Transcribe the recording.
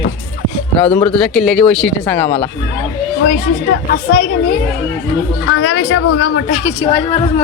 तर औदुंबर, तुझ्या किल्ल्याचे वैशिष्ट्य सांगा मला. वैशिष्ट्य असं आहे की नाही, अंगापेक्षा भोंगा मोठा की शिवाजी महाराज.